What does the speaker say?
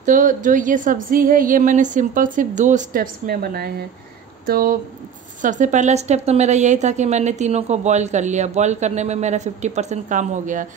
तो जो ये सब्ज़ी है ये मैंने सिंपल सिर्फ 2 स्टेप्स में बनाए हैं। तो सबसे पहला स्टेप तो मेरा यही था कि मैंने तीनों को बॉईल कर लिया। बॉईल करने में मेरा 50% काम हो गया।